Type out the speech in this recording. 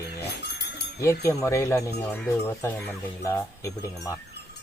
இயற்கை முறையில் நீங்கள் வந்து விவசாயம் பண்ணுறீங்களா எப்படிங்கம்மா?